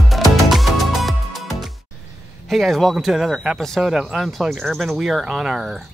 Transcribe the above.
Hey guys, welcome to another episode of Unplugged Urban. We are on our